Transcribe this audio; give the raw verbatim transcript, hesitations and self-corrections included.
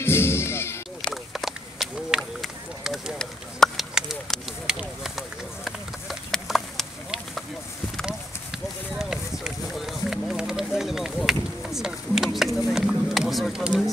Boa sorte pra vocês também. Boa sorte pra nós.